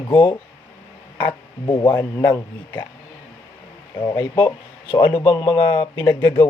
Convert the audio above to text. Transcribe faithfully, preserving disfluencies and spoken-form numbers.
Linggo at Buwan ng Wika. Okay po. So ano bang mga pinaggagawa?